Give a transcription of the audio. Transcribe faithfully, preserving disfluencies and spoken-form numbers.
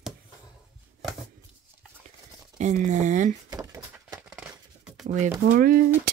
And then wait for it.